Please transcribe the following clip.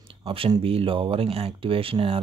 Option B, lowering activation energy.